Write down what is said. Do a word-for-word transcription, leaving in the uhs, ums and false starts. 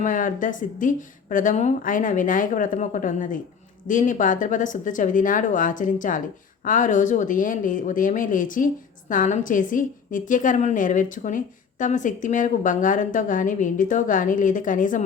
సిద్ధి ప్రదము అయిన వినాయక వ్రతం ఒకటి ఉన్నది. దీన్ని భాద్రపద శుద్ధ చవితి నాడు ఆచరించాలి. ఆ రోజు ఉదయం లే ఉదయమే లేచి స్నానం చేసి నిత్యకర్మలు నెరవేర్చుకొని తమ శక్తి మేరకు బంగారంతో కానీ, వెండితో కానీ, లేదా కనీసం.